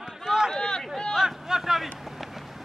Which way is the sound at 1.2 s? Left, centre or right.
Centre.